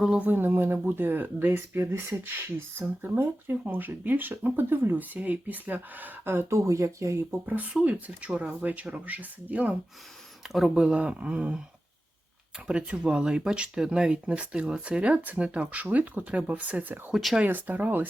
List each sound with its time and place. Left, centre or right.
0.2 s speech: right
7.3 s speech: right
7.7 s speech: centre
10.4 s speech: centre
10.8 s speech: centre
12.6 s speech: centre